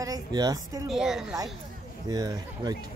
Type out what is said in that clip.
Yeah? It's still warm, like. Yeah, right.